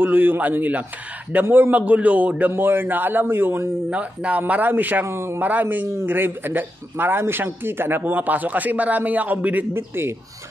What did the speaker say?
Yung ano nila. The more magulo, the more na alam mo yun na marami siyang kita na pumapasok kasi marami akong binitbit eh.